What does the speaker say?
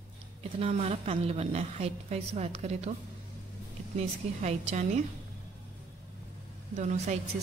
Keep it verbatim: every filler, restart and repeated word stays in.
इतना हमारा पैनल बनना है। हाइट वाइज बात करें तो इतनी इसकी हाइट जानी है दोनों साइड से।